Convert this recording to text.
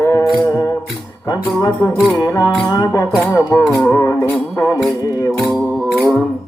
కందువకు హీనాదకములెందులేవు.